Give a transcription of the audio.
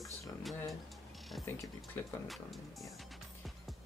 Focus it on there. I think if you click on it on there, yeah.